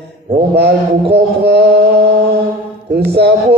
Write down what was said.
Nou mal pou konprann tout sa.